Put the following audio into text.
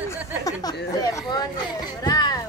Se pone bravo.